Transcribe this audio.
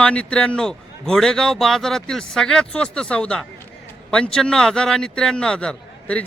आणि 93. घोडेगाव बाजारातील सगळ्यात स्वस्त सौदा 95,000 आणि 93,000. तरी.